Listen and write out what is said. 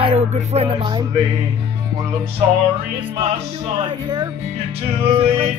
To a good friend of mine. Well, I'm sorry, my son, right here. You're too late.